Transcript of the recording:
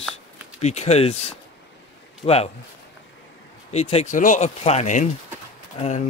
Because, well, it takes a lot of planning and